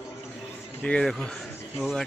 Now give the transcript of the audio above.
ये देखो।